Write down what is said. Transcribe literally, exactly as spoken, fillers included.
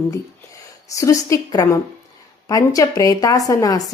ఉంది. సృష్టి క్రమం. పంచప్రేతాసనాసి.